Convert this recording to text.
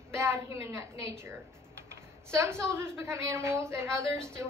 Bad human nature. Some soldiers become animals and others steal.